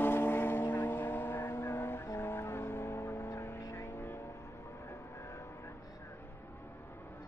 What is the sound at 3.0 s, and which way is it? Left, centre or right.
Vehicle, left.